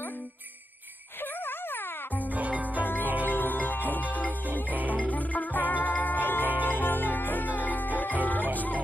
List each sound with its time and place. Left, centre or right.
1.4 s music: left
2.3 s music: right
3.3 s music: left
4.6 s music: right
4.9 s music: left